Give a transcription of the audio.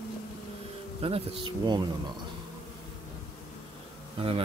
I don't know if it's swarming or not. I don't know.